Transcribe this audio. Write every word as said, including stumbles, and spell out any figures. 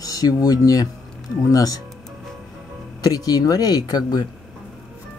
Сегодня у нас третье января, и как бы.